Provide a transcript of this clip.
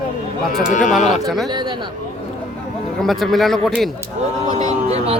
বাচ্চা দুটো ভালো বাচ্চা না? এরকম বাচ্চা মেলানো কঠিন। খুব কঠিন যে।